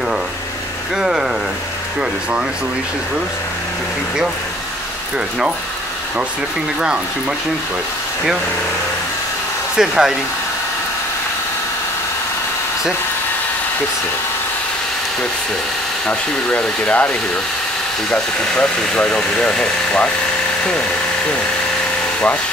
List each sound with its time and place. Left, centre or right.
0.9 s speech: centre
9.8 s speech: centre
16.1 s speech: left
18.1 s speech: centre